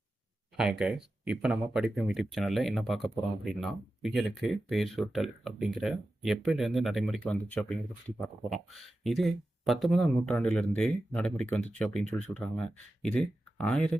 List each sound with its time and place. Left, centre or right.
0.5 s speech: centre